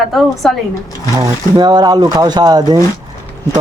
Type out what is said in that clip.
তো চলেই না। হ্যাঁ, তুমি আবার আলু খাও সারাদিন।